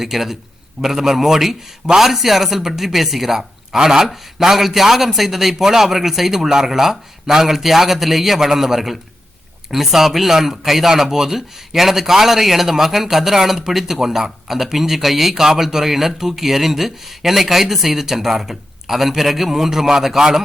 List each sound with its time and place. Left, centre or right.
0.0 s speech: centre